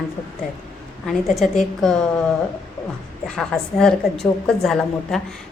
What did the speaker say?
फुगत आहेत. आणि त्याच्यात एक हा हसण्यासारखा जोकच झाला मोठा.